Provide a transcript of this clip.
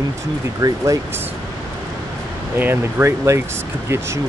Into the Great Lakes. And the Great Lakes could get you